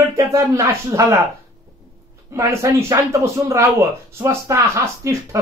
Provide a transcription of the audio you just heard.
त्याचा नाश झाला. माणसांनी शांत बसून राहावं. स्वस्थ हास्तिष्ठ.